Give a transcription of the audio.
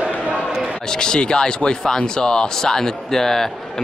As you can see, guys, away fans are sat in the